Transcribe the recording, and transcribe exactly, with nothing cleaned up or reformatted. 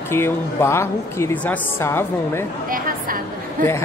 Que é um barro que eles assavam, né? Terra assada. Terra.